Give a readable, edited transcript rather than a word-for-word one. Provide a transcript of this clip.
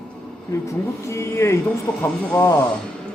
그리고 궁극기의 이동속도 감소가.